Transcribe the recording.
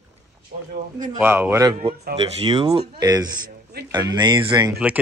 Wow, the view is amazing. Look.